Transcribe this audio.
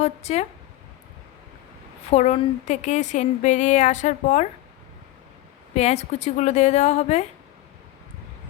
হচ্ছে। ফোড়ন থেকে সেন্ট বেরিয়ে আসার পর পেঁয়াজ কুচিগুলো দিয়ে দেওয়া হবে।